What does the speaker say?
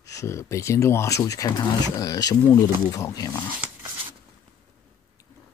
是北京中华书，去看看是目录的部分，OK 吗？